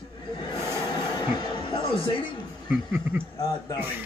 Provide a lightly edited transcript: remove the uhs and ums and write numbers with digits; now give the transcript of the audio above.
Hello, Zadie. Darling.